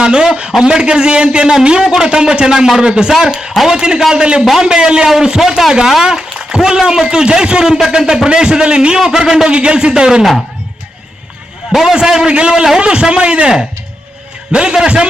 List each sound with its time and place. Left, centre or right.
0.0 s a man's voice: centre
3.8 s a man's voice: centre
11.7 s a man's voice: centre